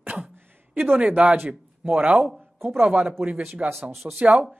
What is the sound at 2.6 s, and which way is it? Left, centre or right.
Speech, right.